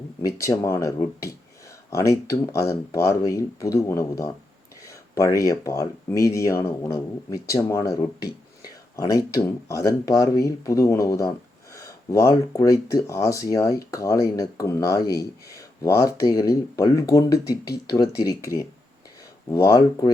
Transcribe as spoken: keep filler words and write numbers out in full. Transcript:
மிச்சமான ரொட்டி அனைத்தும் அதன் பார்வையில் புது உணவுதான். பழைய பால், மீதியான உணவு, மிச்சமான ரொட்டி அனைத்தும் அதன் பார்வையில் புது உணவுதான். வால் குழைத்து ஆசையாய் காலை நக்கும் நாயை வார்த்தைகளில் பல்கொண்டு திட்டி துரத்தியிருக்கிறேன். வால் குழை.